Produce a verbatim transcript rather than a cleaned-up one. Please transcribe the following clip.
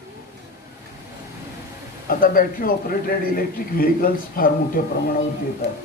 आता battery operated electric vehicles फार मोठ्या प्रमाणावरती येतात.